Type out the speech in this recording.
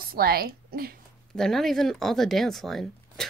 Slay. They're not even on the dance line.